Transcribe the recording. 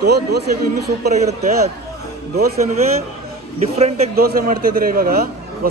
ದೋಸೆಗೂ ಇನ್ನೂ ಸೂಪರ್ ಆಗಿರುತ್ತೆ. ದೋಸೆನೂ ಡಿಫ್ರೆಂಟಾಗಿ ದೋಸೆ ಮಾಡ್ತಿದ್ರೆ ಇವಾಗ.